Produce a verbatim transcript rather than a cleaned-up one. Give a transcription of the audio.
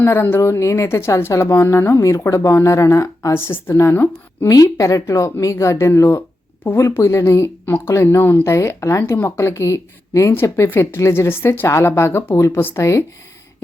ఉన్నారు అందరూ? నేనైతే చాలా చాలా బాగున్నాను. మీరు కూడా బాగున్నారని ఆశిస్తున్నాను. మీ పెరట్లో, మీ గార్డెన్లో పువ్వులు పూయలేని మొక్కలు ఎన్నో ఉంటాయి. అలాంటి మొక్కలకి నేను చెప్పే ఫెర్టిలైజర్ ఇస్తే చాలా బాగా పువ్వులు పూస్తాయి.